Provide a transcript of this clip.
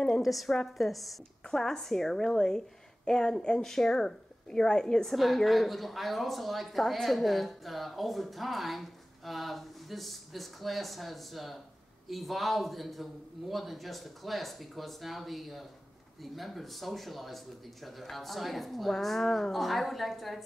And disrupt this class here, really, and share some of your I also like to add thoughts with me. That over time, this class has evolved into more than just a class, because now the members socialize with each other outside of class. Wow. Oh, I would like to add